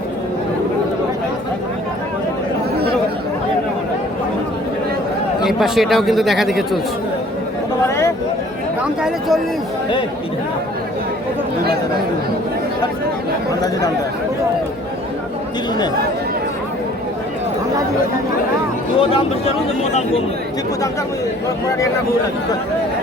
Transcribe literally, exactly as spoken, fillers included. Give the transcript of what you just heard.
এই পাশে এটাও কিন্তু দেখা দেখে চলছে। দাম চাইলে চল্লিশ। তিরিশ নেই। তো দাম বেশি জানো যে মোর দাম কম। ঠিক দাম।